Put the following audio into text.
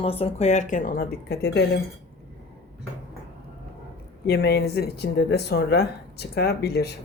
Olmasın, koyarken ona dikkat edelim. Yemeğinizin içinde de sonra çıkabilir.